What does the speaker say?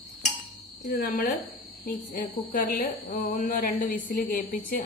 ഇത് നമ്മൾ കുക്കറിൽ ഒന്നോ രണ്ടോ വിസിൽ കേൾപ്പിച്ച്.